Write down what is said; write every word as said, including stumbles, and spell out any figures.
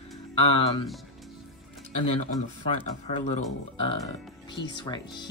Um, and then on the front of her little uh, piece right